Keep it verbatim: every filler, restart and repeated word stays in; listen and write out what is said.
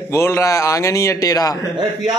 बोल रहा है आंगन ही है टेढ़ा।